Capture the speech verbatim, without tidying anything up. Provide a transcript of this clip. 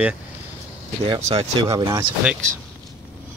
Here, the outside too, having Isofix.